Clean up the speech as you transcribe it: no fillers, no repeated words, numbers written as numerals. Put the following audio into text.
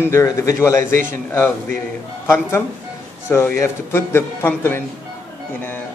Hinder the visualization of the punctum. So you have to put the punctum in a